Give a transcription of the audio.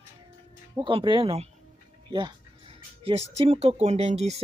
Vous comprenez, non? Yeah. J'estime que Kondengui,